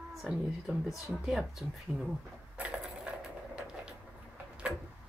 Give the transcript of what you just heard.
Sunny ist wieder ein bisschen derb zum Fino.